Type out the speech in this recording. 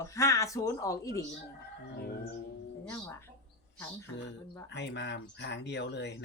50 ออกอีหลีมื้อนั้น โอ้ เป็นยังว่าขันห้า คือ เพิ่นว่า ให้มาหางเดียวเลย